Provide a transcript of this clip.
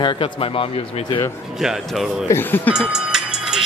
Haircuts my mom gives me too. Yeah, totally.